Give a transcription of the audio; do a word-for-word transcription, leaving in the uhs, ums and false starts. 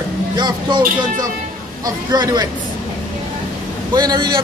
You have thousands of, of graduates. But you don't really have